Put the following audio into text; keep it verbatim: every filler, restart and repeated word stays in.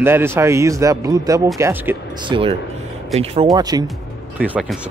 And that is how you use that Blue Devil gasket sealer. Thank you for watching. Please like and subscribe.